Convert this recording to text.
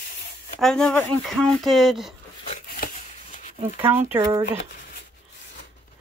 I've never encountered.